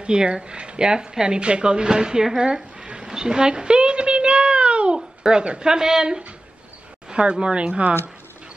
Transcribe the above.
Here. Yes, Pennypickle, you guys hear her? She's like, feed me now. Girls are coming. Hard morning, huh?